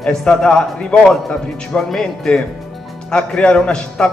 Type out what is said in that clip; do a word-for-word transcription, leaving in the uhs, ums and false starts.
È stata rivolta principalmente a creare una città.